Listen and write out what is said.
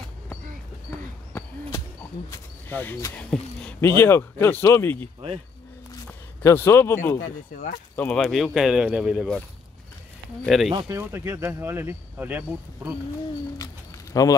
Tadinho. Miguel, cansou, Miguel? Oi? Cansou, Bubu? Toma, vai ver, eu quero levar ele agora. Pera aí. Não, tem outra aqui, olha ali. Ali é bruto. Vamos lá.